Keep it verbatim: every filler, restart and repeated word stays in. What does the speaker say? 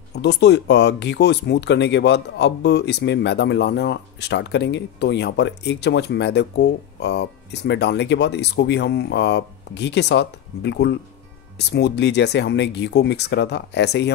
और दोस्तों घी को स्मूथ करने के बाद अब इसमें मैदा मिलाना स्टार्ट करेंगे। तो यहाँ पर एक चम्मच मैदे को इसमें डालने के बाद इसको भी हम घी के साथ बिल्कुल स्मूथली जैसे हमने घी को मिक्स करा था ऐसे ही।